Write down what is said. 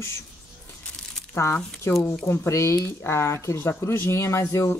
Tá? Que eu comprei aqueles da corujinha, mas eu